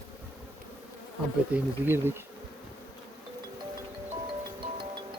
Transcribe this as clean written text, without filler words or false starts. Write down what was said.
Tam peteğimizi girdik.